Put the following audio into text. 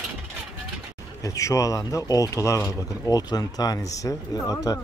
Evet, şu alanda oltalar var bakın. Oltaların tanesi hatta.